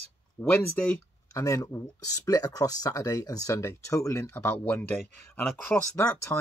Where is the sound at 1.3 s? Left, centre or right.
Left.